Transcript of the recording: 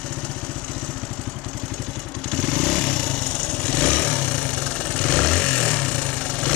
(no speech)